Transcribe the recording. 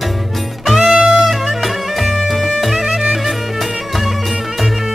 (no speech)